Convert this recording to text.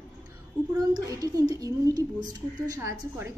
উপরন্তু এটি কিন্তু ইমিউনিটি বুস্ট করতেও সাহায্য করে।